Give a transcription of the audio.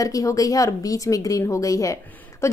की हो गई है और बीच में ग्रीन हो गई है। तो।